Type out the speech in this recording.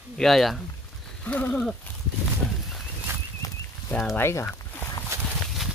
Ghê vậy. Gà lấy kìa.